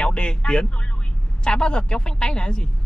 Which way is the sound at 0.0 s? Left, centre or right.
Left.